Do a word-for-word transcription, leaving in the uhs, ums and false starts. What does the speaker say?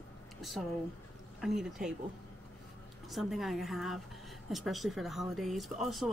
So I need a table, something I can have, especially for the holidays, but also.